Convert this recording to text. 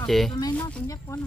Chị.